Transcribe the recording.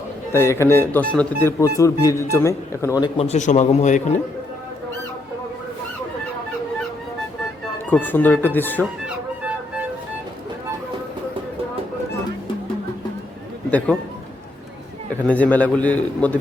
তাই এখানে দর্শনার্থীদের প্রচুর ভিড় জমে, এখন অনেক মানুষের সমাগম হয় এখানে। খুব সুন্দর একটা দৃশ্য। দেখো এখানে যে মেলাগুলির মধ্যে।